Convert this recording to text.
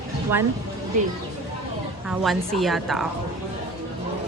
1? B. Ah, 1C yata ako.